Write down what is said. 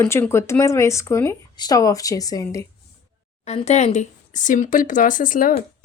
కొంచెం కొత్తిమీర వేసుకొని స్టవ్ ఆఫ్ చేసేయండి. అంతే అండి, సింపుల్ ప్రాసెస్లో.